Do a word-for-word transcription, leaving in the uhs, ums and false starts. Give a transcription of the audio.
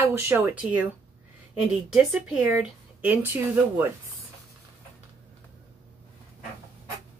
I will show it to you. And he disappeared into the woods.